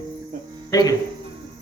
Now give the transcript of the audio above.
हे घे.